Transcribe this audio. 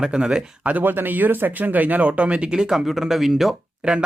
നടക്കുന്നത്. അതുപോലെ തന്നെ ഈ ഒരു സെക്ഷൻ കഴിഞ്ഞാൽ ഓട്ടോമാറ്റിക്കലി കമ്പ്യൂട്ടറിന്റെ വിൻഡോ രണ്ടാം